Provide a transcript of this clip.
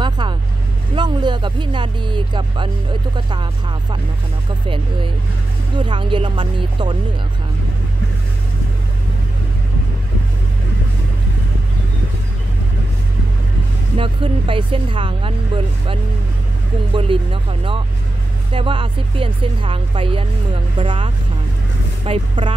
มาค่ะ ล่องเรือกับพี่นาดีกับอันเอ้ยตุ๊กตาผาฝันเนาะค่ะเนาะกับแฟนเอ้ยอยู่ทางเยอรมนีตอนเหนือค่ะ นะขึ้นไปเส้นทางอัน กรุงเบอร์ลินเนาะค่ะเนาะ แต่ว่าอาจสิเปลี่ยนเส้นทางไปอันเมืองปรากค่ะ ไปป